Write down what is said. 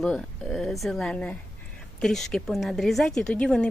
Зелене трішки понадрізати, і тоді вони.